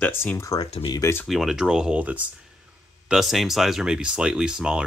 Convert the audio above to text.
That seemed correct to me. Basically, you want to drill a hole that's the same size or maybe slightly smaller.